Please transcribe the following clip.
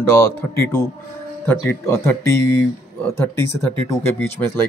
32, 30 से 32 के बीच में।